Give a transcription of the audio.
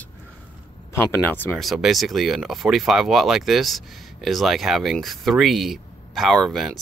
pumping out some air. So basically a 45 watt like this is like having 3 power vents.